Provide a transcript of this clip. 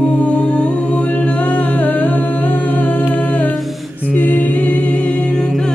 Sfinte.